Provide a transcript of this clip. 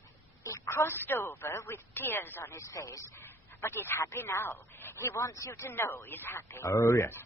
He crossed over with tears on his face, but he's happy now. He wants you to know he's happy. Oh, yes.